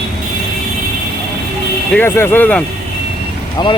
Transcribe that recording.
ঠিক আছে, চলে যান। আমার।